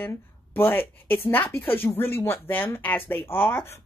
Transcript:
But it's not because you really want them as they are.